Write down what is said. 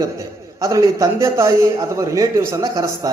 ಇರುತ್ತೆ. ಅದರಲ್ಲಿ ತಂದೆ ತಾಯಿ ಅಥವಾ ರಿಲೇಟಿವ್ಸ್ ಅನ್ನ ಕರೆಸ್ತಾರೆ.